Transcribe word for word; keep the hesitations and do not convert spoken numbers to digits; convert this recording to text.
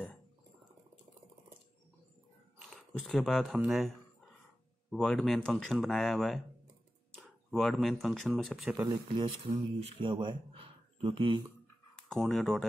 उसके बाद हमने void main function बनाया हुआ है। Void main function में सबसे पहले clear screen use किया हुआ है, जो कि कोनिया डॉट।